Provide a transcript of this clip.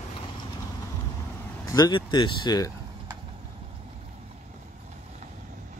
Look at this shit.